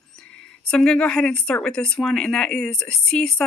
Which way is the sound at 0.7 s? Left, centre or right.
Centre.